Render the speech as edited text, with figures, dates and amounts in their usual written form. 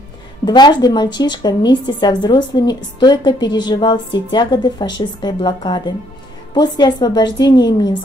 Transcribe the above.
Дважды мальчишка вместе со взрослыми стойко переживал все тяготы фашистской блокады. После освобождения Минска.